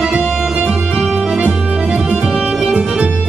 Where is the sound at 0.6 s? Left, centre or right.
Right.